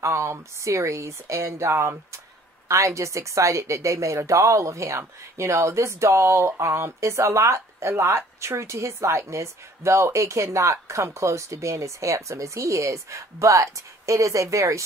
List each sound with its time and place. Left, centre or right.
0.0 s a woman's voice: right